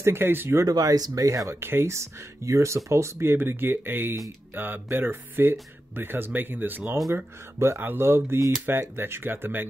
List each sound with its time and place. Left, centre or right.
0.0 s speech: right
0.6 s speech: right